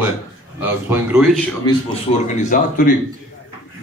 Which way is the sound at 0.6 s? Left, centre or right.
Centre.